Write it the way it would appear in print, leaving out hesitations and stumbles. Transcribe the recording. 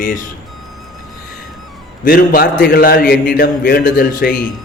பேசு. வெறும் வார்த்தைகளால் என்னிடம் வேண்டுதல் செய்.